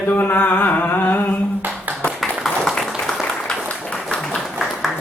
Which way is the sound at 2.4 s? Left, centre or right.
Centre.